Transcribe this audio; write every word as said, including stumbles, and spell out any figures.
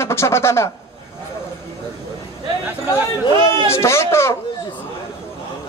భిక్షపతన్న. State.